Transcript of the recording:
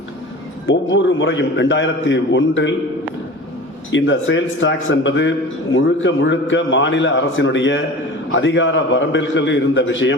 ஒவ்வொரு முறையும் 2001 இந்த சேல்ஸ் டாக்ஸ் என்பது முழுக்க முழுக்க மாநில அரசினுடைய அதிகார வரம்பிற்குள் இருந்த விஷயம்.